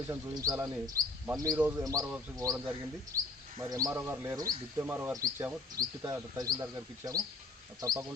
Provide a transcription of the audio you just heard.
చూపించాలని మళ్ళీ ఈరోజు ఎంఆర్ఓ ఆఫీస్కి పోవడం జరిగింది. మరి ఎంఆర్ఓ గారు లేరు, డిప్యూటీ ఎంఆర్ఓ గారికి ఇచ్చాము, డిప్యూటీ తహసీల్దార్ గారికి ఇచ్చాము. తప్పకుండా.